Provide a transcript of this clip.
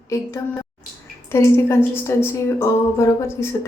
एकदम. तरी ती कन्सिस्टन्सी बरोबर दिसत.